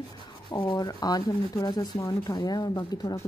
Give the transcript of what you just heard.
और आज हमने थोड़ा सा सामान उठाया है और बाकी थोड़ा।